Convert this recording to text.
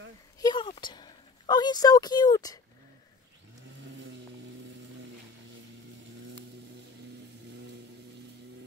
He hopped. Oh, he's so cute.